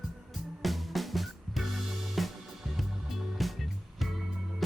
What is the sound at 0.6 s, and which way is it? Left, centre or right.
Music, centre.